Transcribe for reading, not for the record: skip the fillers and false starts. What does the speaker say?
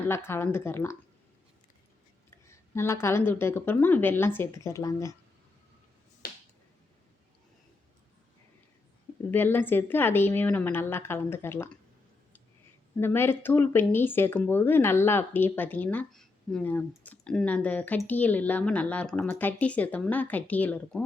நல்லா கலந்துக்கரலாம். நல்லா கலந்து விட்டதுக்கப்புறமா வெல்லம் சேர்த்துக்கரலாங்க. வெல்லம் சேர்த்து அதையுமே நம்ம நல்லா கலந்துக்கரலாம். இந்த மாதிரி தூள் பண்ணி சேர்க்கும்போது நல்லா அப்படியே பார்த்திங்கன்னா அந்த கட்டிகள் இல்லாமல் நல்லாயிருக்கும். நம்ம தட்டி சேர்த்தோம்னா கட்டிகள் இருக்கும்.